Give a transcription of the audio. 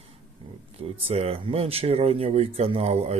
Це менший раньовий канал, а